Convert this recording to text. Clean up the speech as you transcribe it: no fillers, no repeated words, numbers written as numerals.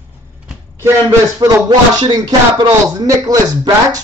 Canvas for the Washington Capitals, Nicklas Backstrom.